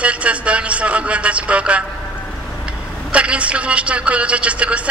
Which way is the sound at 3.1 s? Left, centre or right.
Centre.